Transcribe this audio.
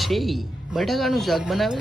છે. બટાકાનું શાક બનાવે.